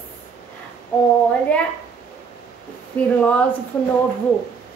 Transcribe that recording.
Olha, filósofo novo.